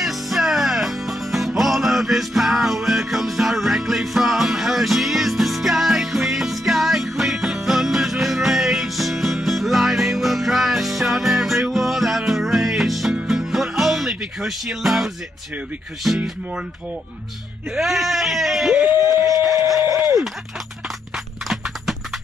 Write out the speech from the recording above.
Sir. All of his power comes directly from her. She is the Sky Queen, Sky Queen, thunders with rage. Lightning will crash on every war that'll rage. But only because she allows it to, because she's more important. Yay!